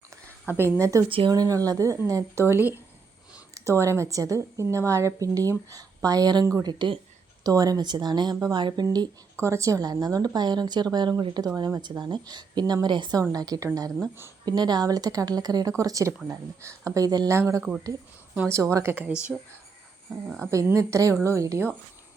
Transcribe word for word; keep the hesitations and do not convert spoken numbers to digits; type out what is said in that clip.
അപ്പോൾ ഇന്നത്തെ ഉച്ചയൂണിനുള്ളത് നെത്തോലി തോരൻ വെച്ചത്, പിന്നെ വാഴപ്പിണ്ടിയും പയറും കൂടിയിട്ട് തോരൻ വെച്ചതാണ്. അപ്പോൾ വാഴപ്പിണ്ടി കുറച്ചേ ഉള്ളായിരുന്നു, അതുകൊണ്ട് പയറും ചെറുപയറും കൂടിയിട്ട് തോരൻ വെച്ചതാണ്. പിന്നെ അമ്മ രസം ഉണ്ടാക്കിയിട്ടുണ്ടായിരുന്നു. പിന്നെ രാവിലത്തെ കടലക്കറിയുടെ കുറച്ചിരിപ്പുണ്ടായിരുന്നു. അപ്പോൾ ഇതെല്ലാം കൂടെ കൂട്ടി ഞങ്ങൾ ചോറൊക്കെ കഴിച്ചു. അപ്പോൾ ഇന്ന് ഇത്രയേ ഉള്ളൂ വീഡിയോ.